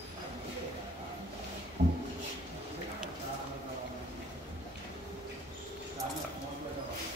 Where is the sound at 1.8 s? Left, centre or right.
Right.